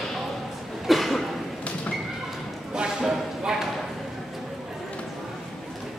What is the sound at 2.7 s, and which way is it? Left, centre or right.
Clip-clop, centre.